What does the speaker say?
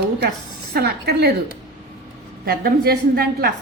Doubt అస్సలు అక్కర్లేదు. పెద్దమ్మ చేసిన దాంట్లో.